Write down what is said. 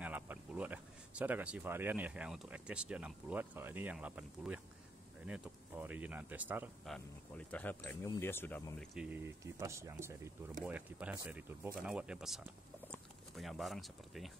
Yang 80 watt ya. Saya ada kasih varian ya, yang untuk Ekes dia 60 watt, kalau ini yang 80 ya. Ini untuk original Testar dan kualitasnya premium, dia sudah memiliki kipas yang seri turbo ya, kipasnya seri turbo karena wattnya besar. Punya barang sepertinya.